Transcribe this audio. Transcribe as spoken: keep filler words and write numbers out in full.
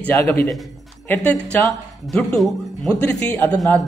ಜಾಗವಿದೆ. ಯಥೇಚ್ಛ ದುಡ್ಡು ಮುದ್ರಿಸಿ ಅದನ್ನ.